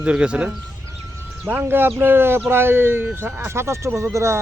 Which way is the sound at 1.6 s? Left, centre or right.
Right.